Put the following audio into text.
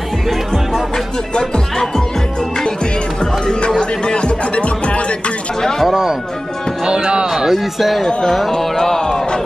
Hold on. Hold on. What you saying, fam? Hold on.